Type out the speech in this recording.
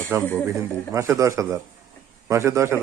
সম্ভব হিন্দি মাসে 10,000, মাসে 10,000।